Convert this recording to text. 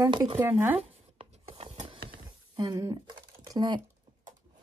Sen fick jag den här. En